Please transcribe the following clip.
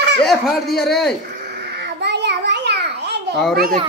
ए फाड़ दिया रे। और ये देखिए।